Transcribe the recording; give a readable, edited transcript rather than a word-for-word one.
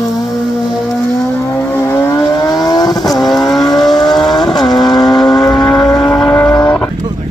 (no speech)